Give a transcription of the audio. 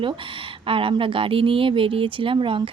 আর আমরা গাড়ি নিয়ে বেরিয়েছিলাম।